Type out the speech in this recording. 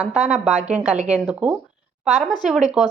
సంతాన భాగ్యం కలిగేందుకు పరమశివుడి కోసం.